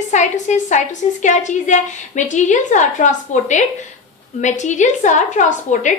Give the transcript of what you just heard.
Cytosis. Cytosis क्या चीज है? Materials are transported.